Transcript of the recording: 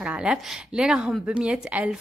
10000، اللي راهم ب100,000.